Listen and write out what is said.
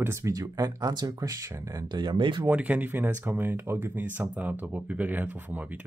This video and answer a question. And yeah, maybe if you want, you can leave me a nice comment or give me some thumbs up. That would be very helpful for my video.